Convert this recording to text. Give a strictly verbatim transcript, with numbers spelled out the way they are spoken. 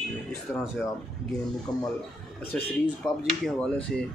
इस तरह से आप गेम मुकम्मल एसेसरीज़ पबजी के हवाले से।